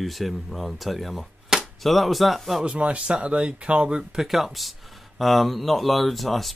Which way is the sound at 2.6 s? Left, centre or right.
Right.